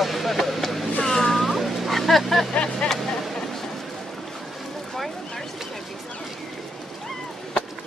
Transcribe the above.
More than thirsty.